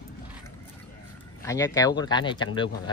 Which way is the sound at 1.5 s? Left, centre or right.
Centre.